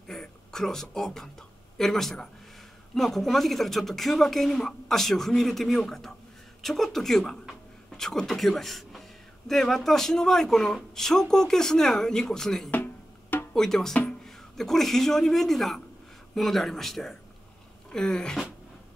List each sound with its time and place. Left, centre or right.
0.1 s speech: centre
12.7 s music: left
13.5 s speech: centre